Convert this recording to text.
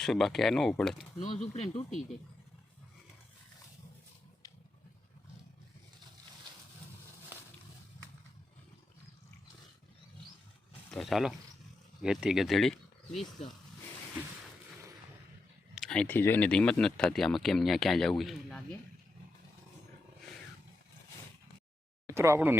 શું બાકી આ ન ઉપડે. નો ઝૂપડે ને તૂટી જાય. તો ચાલો, વેતી ગધેડી. 20 દો. અહીંથી જોઈને તો હિંમત નથી થતી આમાં કેમ ત્યાં ક્યાં જવું. એવું લાગે. મિત્રો, આપણું.